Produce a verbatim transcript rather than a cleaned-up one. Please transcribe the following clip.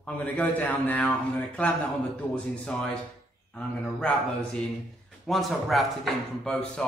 I'm gonna go down now, I'm gonna clamp that on the doors inside, and I'm gonna route those in. Once I've routed in from both sides,